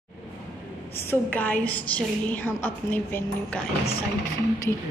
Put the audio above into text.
So guys चलिए हम अपने वेन्यू का इनसाइड व्यू देखते।